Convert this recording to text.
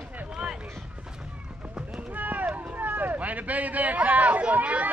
Way to be there, Kyle.